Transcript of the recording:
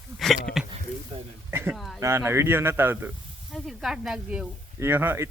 ના ના, વિડીયો નતા આવતું. કાઢ નાખજે એવું. એ હા.